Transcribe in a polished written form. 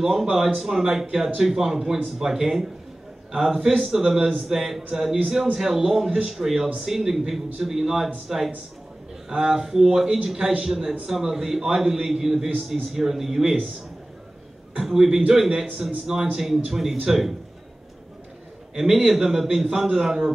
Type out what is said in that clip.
Long, but I just want to make two final points if I can. The first of them is that New Zealand's had a long history of sending people to the United States for education at some of the Ivy League universities here in the US. We've been doing that since 1922. And many of them have been funded under a